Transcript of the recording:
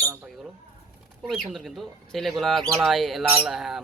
পাখিগুলো খুবই সুন্দর কিন্তু ছেলেগুলা গলায় লাল।